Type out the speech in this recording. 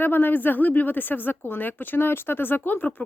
Треба навіть заглиблюватися в закони. Як починаю читати закон про